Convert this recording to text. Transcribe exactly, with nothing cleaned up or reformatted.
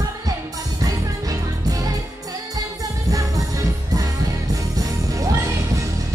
Problem, body nice and me confident. Tell them say me stop on this style. Hold it.